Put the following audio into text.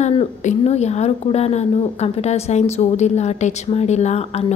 ಇನ್ನೂ ಯಾರು ಕೂಡ ನಾನು ಕಂಪ್ಯೂಟರ್ ಸೈನ್ಸ್ ಓದಿಲ್ಲ, ಟಚ್ ಮಾಡಿಲ್ಲ ಅನ್ನೋ.